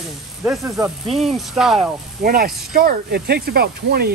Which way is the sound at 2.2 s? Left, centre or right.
Right.